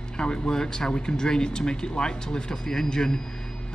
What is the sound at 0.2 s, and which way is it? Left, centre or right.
A man's voice, left.